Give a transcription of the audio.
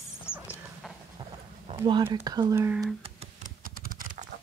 Watercolor.